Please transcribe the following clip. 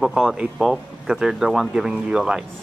People call it 8 Ball because they're the ones giving you advice.